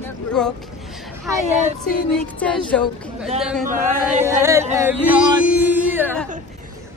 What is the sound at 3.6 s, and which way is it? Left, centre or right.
Speech, right.